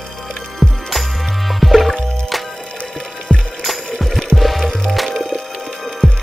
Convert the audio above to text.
(no speech)